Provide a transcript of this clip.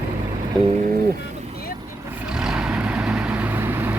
โอ้